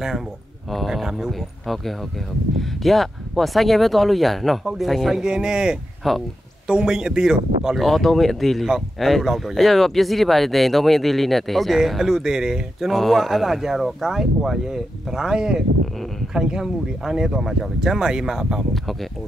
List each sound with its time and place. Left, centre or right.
0.7 s speech: centre
6.0 s speech: centre
6.7 s speech: centre
18.7 s speech: centre